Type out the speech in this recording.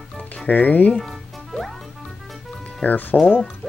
Okay. Careful.